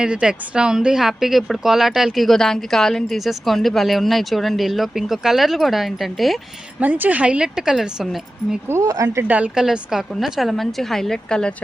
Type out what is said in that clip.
అయితే ఎక్స్ట్రా ఉంది. హ్యాపీగా ఇప్పుడు కోలాటాలకి ఇగో దానికి కావాలని తీసేసుకోండి. భలే ఉన్నాయి చూడండి. ఎల్లో, పింక్ కలర్లు కూడా ఏంటంటే మంచి హైలైట్ కలర్స్ ఉన్నాయి మీకు. అంటే డల్ కలర్స్ కాకుండా చాలా మంచి హైలైట్ కలర్.